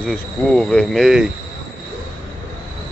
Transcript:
Escuro, vermelho.